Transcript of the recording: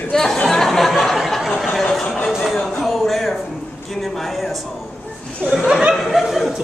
I had to keep that damn cold air from getting in my asshole.